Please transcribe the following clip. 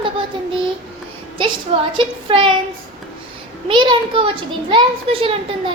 ఉండబోతుంది? Just watch it friends. మీరు అనుకోవచ్చు దీంట్లో ఏం స్పెషల్ ఉంటుందని.